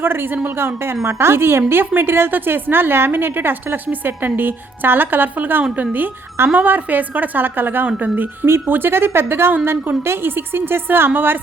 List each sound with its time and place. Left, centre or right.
0.0 s a woman's voice: right